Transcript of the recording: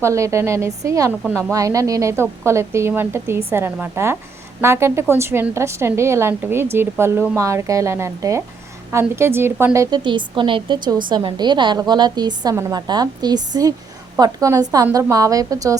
పళ్ళు ఏంటని అనేసి అనుకున్నాము. అయినా నేనైతే ఒప్పుకోలేదు, తీయమంటే తీసారనమాట. నాకంటే కొంచెం ఇంట్రెస్ట్ అండి ఇలాంటివి, జీడిపళ్ళు మామిడికాయలు అని అంటే. అందుకే జీడిపండు అయితే తీసుకొని అయితే చూసామండి. ఎలాగోలా తీసామన్నమాట. తీసి పట్టుకొని వస్తే అందరూ మా వైపు.